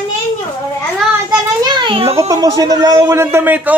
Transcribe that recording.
Ninyo, ano, dala niyo eh. Naku, tumusyo na lang, walang damit.